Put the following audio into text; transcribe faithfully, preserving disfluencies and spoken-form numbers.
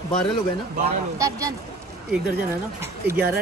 बारह लोग हैं ना? बारह लोग। दर्जन। एक दर्जन है ना? ग्यारह।